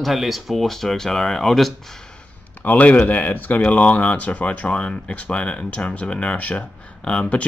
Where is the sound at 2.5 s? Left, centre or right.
Left.